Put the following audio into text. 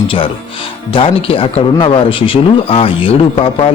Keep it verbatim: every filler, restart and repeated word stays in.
దానికి అక్కడున్న వారి శిష్యులు ఆ ఏడు పాపాలు.